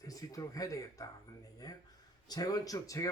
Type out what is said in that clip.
될 수 있도록 해야 되겠다. 그런 얘기예요. 재건축, 재개발.